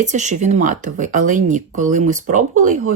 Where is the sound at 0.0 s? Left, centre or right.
Right.